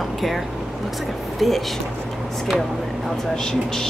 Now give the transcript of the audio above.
Don't care. Looks like a fish scale on the outside. Shoot.